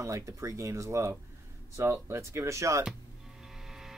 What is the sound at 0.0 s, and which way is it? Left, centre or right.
Speech, right.